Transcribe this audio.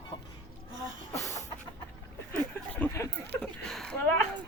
Wala.